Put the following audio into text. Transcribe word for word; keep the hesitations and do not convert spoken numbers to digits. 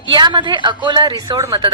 यामध्ये अकोला रिसोड मतदार.